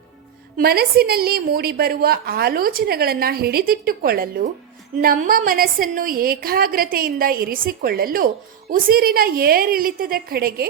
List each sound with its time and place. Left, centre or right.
0.5 s a woman's voice: right